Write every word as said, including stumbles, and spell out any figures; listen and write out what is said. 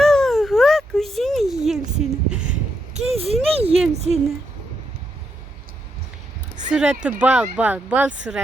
Közüni yiyem seni. Közüni yiyem seni. Suratı bal, bal, bal suratı.